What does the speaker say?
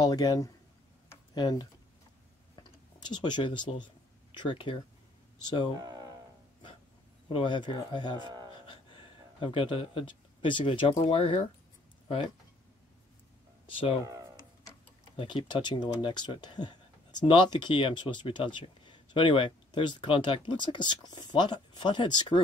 Again, and just want to show you this little trick here. So what do I have here? I've got basically a jumper wire here, right? So I keep touching the one next to it. That's not the key I'm supposed to be touching. So anyway, there's the contact. Looks like a flathead screw.